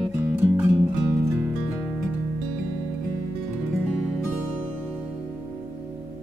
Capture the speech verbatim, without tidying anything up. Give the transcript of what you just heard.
(no speech)